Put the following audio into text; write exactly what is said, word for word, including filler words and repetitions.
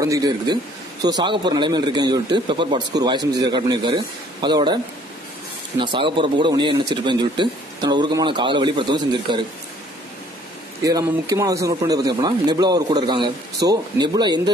குறைஞ்சிக்கிட்டே இருக்குது. ஸோ சாக போகிற நிலைமையில் இருக்கேன்னு சொல்லிட்டு பெப்பர் பாட்ஸ்க்கு ஒரு voice message record பண்ணியிருக்காரு. அதோட நான் சாக போறப்ப கூட உன்னையே நினைச்சிருப்பேன்னு சொல்லிட்டு தன்னோட உருக்கமான காதலை வெளிப்படுத்தவும் செஞ்சிருக்காரு. இதை நம்ம முக்கியமான விஷயம் நோட் பண்ணி பார்த்தீங்க அப்படின்னா நெபுலா அவர் கூட இருக்காங்க. ஸோ நெபுலா எந்த